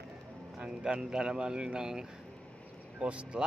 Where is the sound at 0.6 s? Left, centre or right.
Centre.